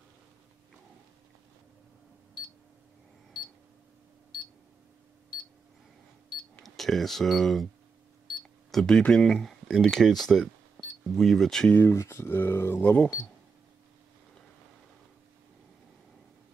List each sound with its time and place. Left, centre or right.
6.6 s speech: centre
8.4 s cash register: centre
9.1 s speech: centre
11.9 s speech: left
12.8 s speech: left